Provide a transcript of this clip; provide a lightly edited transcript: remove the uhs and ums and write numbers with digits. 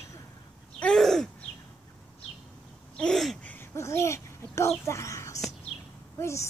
Look here, I built that house. We just.